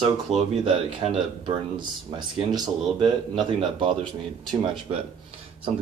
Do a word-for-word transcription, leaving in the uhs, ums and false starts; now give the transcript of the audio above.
So clovey that it kind of burns my skin just a little bit. Nothing that bothers me too much, but something.